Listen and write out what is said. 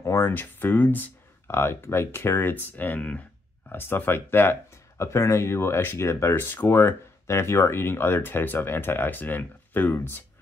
Orange foods, like carrots and stuff like that, apparently you will actually get a better score than if you are eating other types of antioxidant foods.